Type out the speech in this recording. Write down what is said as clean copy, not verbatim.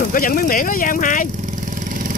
Có nhận miếng miệng đó nha ông hai.